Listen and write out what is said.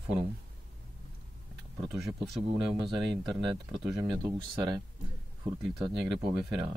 Protože potřebuju neomezený internet, protože mě to už sere furt lítat někde po Wi-Fi.